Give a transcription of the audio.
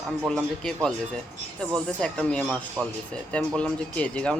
আমি বললাম যে কে কল দিয়েছে? তো বলতেছে একটা মেয়ে মানুষ কল দিয়েছে। তো আমি বললাম যে কে জিগাও।